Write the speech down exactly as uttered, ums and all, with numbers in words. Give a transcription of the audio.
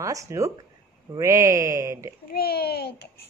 Look red. Red.